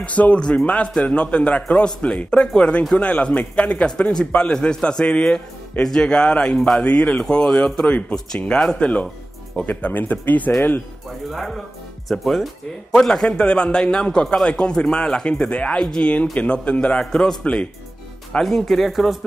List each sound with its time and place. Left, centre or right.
0.0 s a man's voice: centre
11.2 s a man's voice: centre